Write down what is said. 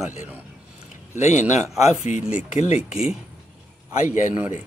Lẹ́nu. Lẹ́yìn náà, á fi lèkélèké á ya ẹnu rẹ̀.